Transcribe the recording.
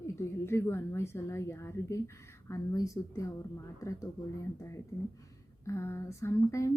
ಇದು ಎಲ್ರಿಗೂ ಅನ್ವಯಿಸಲ್ಲ, ಯಾರಿಗೆ ಅನ್ವಯಿಸುತ್ತೆ ಅವ್ರು ಮಾತ್ರ ತೊಗೊಳ್ಳಿ ಅಂತ ಹೇಳ್ತೀನಿ. ಸಮ್ಟೈಮ್ಸ್.